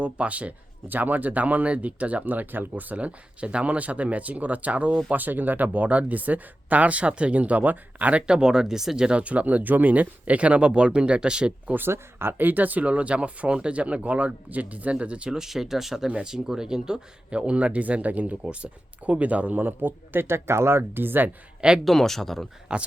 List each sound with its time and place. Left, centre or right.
0.0 s speech: right
8.3 s speech: centre
9.1 s speech: right
12.4 s speech: right
15.3 s speech: centre
16.0 s speech: centre; by 20.2 s right
20.2 s speech: right
21.8 s speech: centre
22.7 s speech: centre